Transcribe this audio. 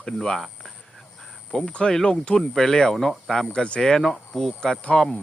พิ่นว่า ผมเคยลงทุนไปแล้วเนาะ ตามกระแสเนาะ ปลูกกระท่อม